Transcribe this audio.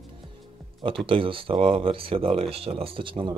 A tutaj została wersja dalej jeszcze elastyczna. No.